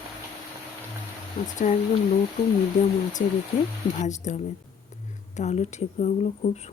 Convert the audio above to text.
আঁচটা একদম low to medium আঁচে রেখে ভাজতে হবে, তাহলে ঠেকুয়াগুলো খুব।